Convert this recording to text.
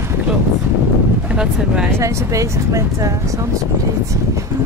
Klopt. En dat zijn wij. Zijn ze bezig met zandsuppletie.